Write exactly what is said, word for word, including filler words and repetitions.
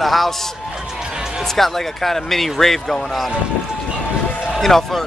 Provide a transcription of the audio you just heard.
The house. It's got like a kind of mini rave going on. You know, for.